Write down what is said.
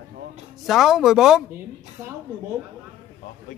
6-14. Điểm 6-14.